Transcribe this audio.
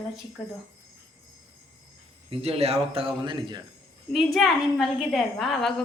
ಚಿಕ್ಕದು. ನಿಜ ಹೇಳಿ, ಯಾವಾಗ ತಗೊಬಂದೆ? ನಿಜ ಹೇಳು. ನಿಜ, ನೀನು ಮಲಗಿದೆ ಅಲ್ವಾ ಅವಾಗ.